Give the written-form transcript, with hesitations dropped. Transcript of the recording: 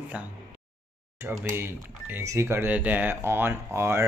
अभी एसी कर देते हैं ऑन और।